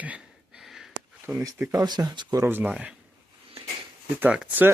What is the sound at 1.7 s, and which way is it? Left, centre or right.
Speech, right.